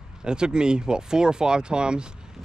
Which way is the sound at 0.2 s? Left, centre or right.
Right.